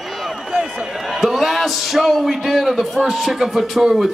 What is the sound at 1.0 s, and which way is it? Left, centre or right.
A man's voice, centre.